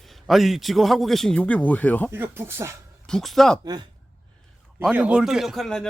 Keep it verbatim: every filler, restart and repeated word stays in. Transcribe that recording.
아니, 지금 하고 계신 이게 뭐예요? 이거 북사. 북삽. 네. 이게 어떤 아니, 뭐 이렇게- 역할을 하냐?